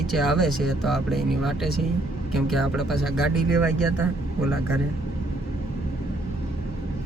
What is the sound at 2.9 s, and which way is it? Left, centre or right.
Speech, left.